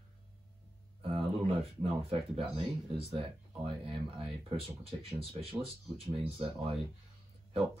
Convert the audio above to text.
A little known fact about me is that I am a personal protection specialist, which means that I help